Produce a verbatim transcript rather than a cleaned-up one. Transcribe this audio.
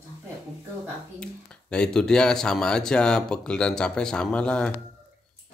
Capek, pegel kakinya. Nah itu dia sama aja, pegel dan capek sama lah.